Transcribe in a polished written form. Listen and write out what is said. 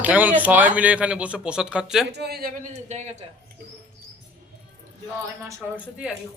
এখন সবাই মিলে এখানে বসে প্রসাদ খাচ্ছে। হয়ে যাবে না জায়গাটা। জয় মা সরস্বতী। আগে।